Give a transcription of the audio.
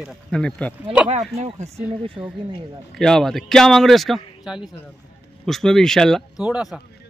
नहीं, नहीं, मतलब भाई, अपने को खस्सी में कोई शौक ही नहीं है ज़्यादा। क्या बात है! क्या मांग रहे हो इसका? 40,000 रुपये। उसमें भी इंशाल्लाह। थोड़ा सा।